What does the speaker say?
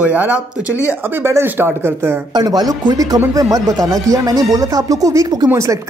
यार आप। तो चलिए अभी बैटल स्टार्ट करते हैं। एंड भाई लोग कोई भी कमेंट में मत बताना कि यार मैंने बोला था आप लोग को week Pokemon select.